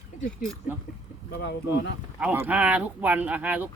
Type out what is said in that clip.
เนาะ บ้าๆบอๆเนาะ เอาฮาทุกวันเอาฮาทุก